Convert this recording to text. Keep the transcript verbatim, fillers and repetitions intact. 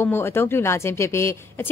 ပိုမိုအသုံးပြုလာခြင်းဖြစ်ပြီး